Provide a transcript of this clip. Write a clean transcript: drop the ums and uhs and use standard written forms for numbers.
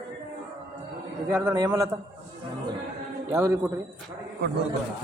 ಇದು ಯಾರ್ದಣ್ಣ ಹೇಮಲತಾ? ಯಾವ ಊರಿಗೆ ಕೊಟ್ರಿ?